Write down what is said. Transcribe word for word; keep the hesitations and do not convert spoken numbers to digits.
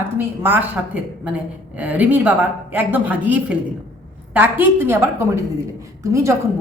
তুমি মার সাথে মানে রিমির বাবার একদম ভাগিয়ে ফেলে দিল, তাকেই তুমি আবার কমিটিতে দিলে। তুমি যখন।